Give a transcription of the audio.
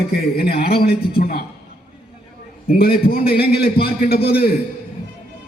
என்னை அரவணைத்து சொன்னார். உங்களை போன்ற இளைஞர்களை பார்க்கின்ற போது.